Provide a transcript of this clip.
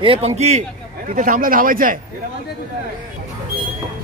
ए पंकी, तिथे थांबला, धावायचं आहे.